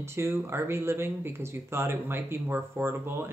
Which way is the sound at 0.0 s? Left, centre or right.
Right.